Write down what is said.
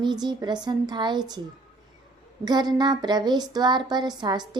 લક્ષ્મીજી પ્રસન્ન થાય છે. ઘરના પ્રવેશદ્વાર પર.